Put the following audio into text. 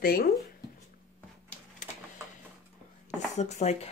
Thing. This looks like